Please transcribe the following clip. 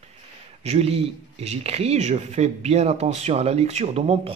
Je lis et j'écris, je fais bien attention à la lecture de mon.